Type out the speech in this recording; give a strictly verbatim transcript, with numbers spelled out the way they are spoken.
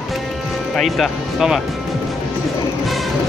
Ahí está, toma.